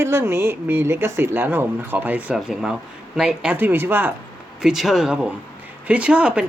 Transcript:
เรื่องนี้มีลิขสิทธิ์แล้วนะผมขออภัยสำหรับเสียงเมาส์ในแอปที่มีชื่อว่า Fisher ครับผม Fisher เป็น